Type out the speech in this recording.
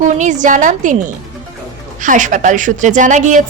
কুর্নিশ জানান তিনি। হাসপাতাল সূত্রে জানা গিয়েছে।